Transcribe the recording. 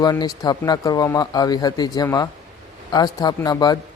સ્થાપના કરવામાં આવી હતી, જેમાં આ સ્થાપના બાદ.